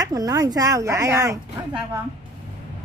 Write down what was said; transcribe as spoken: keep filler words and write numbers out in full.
Mình nói làm sao vậy ơi? Nói sao con?